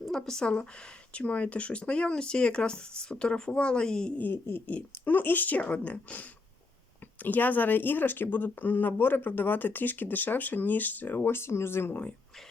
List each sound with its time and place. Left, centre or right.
0.0 s speech: centre
0.4 s speech: left
4.6 s speech: left
11.2 s speech: left